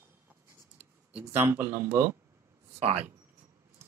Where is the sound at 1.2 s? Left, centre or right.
Right.